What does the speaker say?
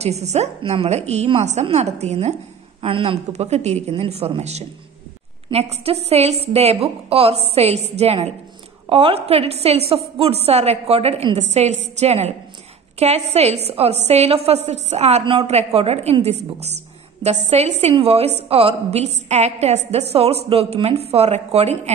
Purchases നമ്മൾ ഈ മാസം നടത്തിയെന്ന് ആണ് നമുക്കിപ്പോൾ കിട്ടിയിരിക്കുന്ന information. Next, sales day book or sales journal. All credit sales of goods are recorded in the sales journal. Cash sales or sale of assets are not recorded in these books. The sales invoice or bills act as the source document for recording.